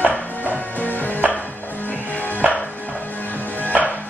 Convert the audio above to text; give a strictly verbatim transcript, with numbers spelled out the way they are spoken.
(no speech)